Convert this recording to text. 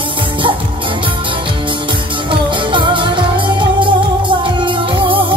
날 보러 와요.